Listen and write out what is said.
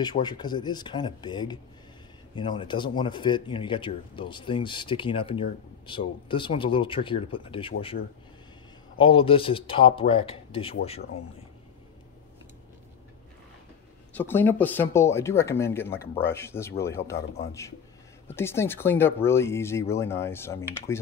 Dishwasher because it is kind of big, you know, and it doesn't want to fit. You know, you got your those things sticking up in your, so this one's a little trickier to put in the dishwasher. All of this is top rack dishwasher only. So cleanup was simple. I do recommend getting like a brush. This really helped out a bunch. But these things cleaned up really easy, really nice. I mean, Cuisinart.